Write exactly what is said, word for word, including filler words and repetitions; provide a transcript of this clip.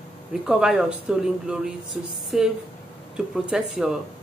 Recover your stolen glory, to save, to protect your.